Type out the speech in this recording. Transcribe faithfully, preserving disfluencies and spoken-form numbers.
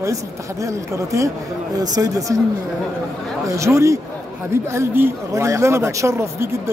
رئيس الاتحادية للكاراتيه السيد ياسين جوري، حبيب قلبي، الراجل اللي أنا بتشرف بيه جدا.